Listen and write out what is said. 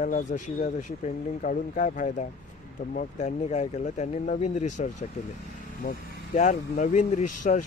जशीच्या तशी पेंटिंग काढून काय फायदा? तर मग त्यांनी काय केलं, त्यांनी नवीन रिसर्च केले. मग त्या नवीन रिसर्च.